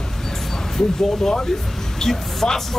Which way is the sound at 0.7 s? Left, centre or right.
Centre.